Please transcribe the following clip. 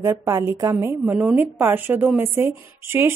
नगर पालिका में मनोनीत पार्षदों में से शेष।